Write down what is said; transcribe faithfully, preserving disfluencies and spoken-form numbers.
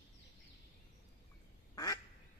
(no speech)